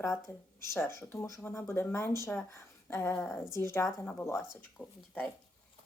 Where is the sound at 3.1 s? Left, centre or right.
Centre.